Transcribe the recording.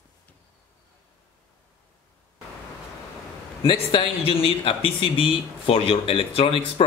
Next time you need a PCB for your electronics